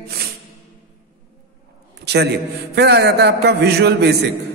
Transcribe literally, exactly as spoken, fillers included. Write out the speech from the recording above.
चलिए फिर आ जाता है आपका विजुअल बेसिक।